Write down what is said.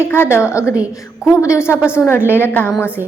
एखादं अगदी खूप दिवसापासून अडलेलं काम असेल.